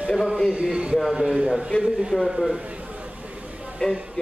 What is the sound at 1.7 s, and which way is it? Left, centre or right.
Speech, left.